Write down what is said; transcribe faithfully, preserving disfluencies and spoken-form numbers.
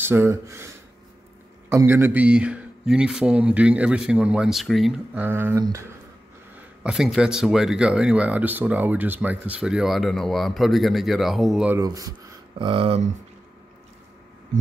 So I'm gonna be uniform, doing everything on one screen, and I think that's the way to go. Anyway, I just thought I would just make this video. I don't know why. I'm probably gonna get a whole lot of um,